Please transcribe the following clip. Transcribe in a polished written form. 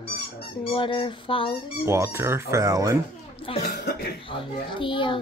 Waterfallen. Walter Fallon. Theo.